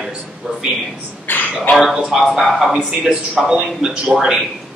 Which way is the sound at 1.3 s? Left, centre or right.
Left.